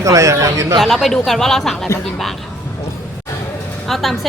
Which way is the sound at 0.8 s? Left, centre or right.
Centre.